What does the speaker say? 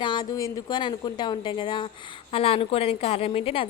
రాదు ఎందుకు అని అనుకుంటూ ఉంటాం కదా. అలా అనుకోవడానికి కారణం ఏంటంటే.